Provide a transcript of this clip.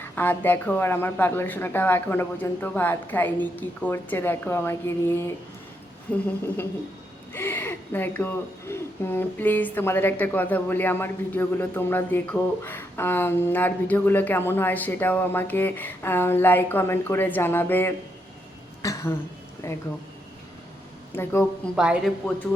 আর দেখো, আর আমার পাগলা সোনাটাও এখনও পর্যন্ত ভাত খায়নি, কি করছে দেখো আমাকে নিয়ে। দেখো, প্লিজ তোমাদের একটা কথা বলি, আমার ভিডিওগুলো তোমরা দেখো, আর ভিডিওগুলো কেমন হয় সেটাও আমাকে লাইক কমেন্ট করে জানাবে। দেখো দেখো বাইরে প্রচুর।